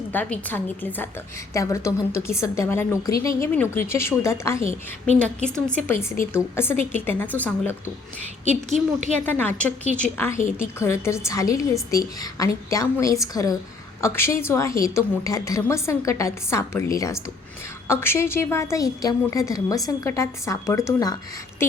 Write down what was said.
सुद्धा सांगितलं जातं. त्यावर तो म्हणतो की सध्या मला नोकरी नाही आहे, मी नोकरीच्या शोधात आहे, मी नक्कीच तुमचे पैसे देतो, असं देखील त्यांना तो सांगू लागतो. इतकी मोठी आता नाचक्की जी आहे ती खरं तर झालेली असते आणि त्यामुळेच खरं अक्षय जो आहे तो मोठ्या धर्मसंकटात सापडलेला असतो. अक्षय जेव्हा आता इतक्या मोठ्या धर्मसंकटात सापडतो ना, ते.